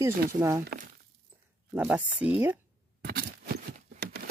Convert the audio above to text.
Gente, na bacia.